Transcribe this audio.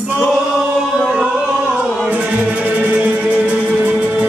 Dolores.